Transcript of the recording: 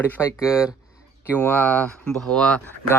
Modify कर किंवा भावा.